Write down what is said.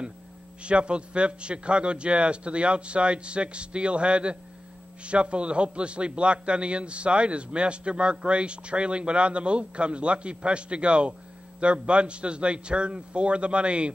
Shuffled fifth, Chicago Jazz to the outside six, Steelhead. Shuffled hopelessly blocked on the inside as Master Mark Race trailing, but on the move comes Lucky Peshtigo. They're bunched as they turn for the money.